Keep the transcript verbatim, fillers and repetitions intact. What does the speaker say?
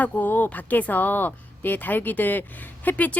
하고 밖에서 네, 다육이들 햇빛.